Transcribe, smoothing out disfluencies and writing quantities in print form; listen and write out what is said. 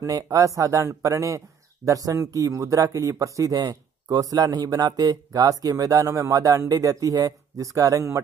अपने असाधारण परिणय दर्शन की मुद्रा के लिए प्रसिद्ध हैं। घोंसला नहीं बनाते। घास के मैदानों में मादा अंडे देती है जिसका रंग।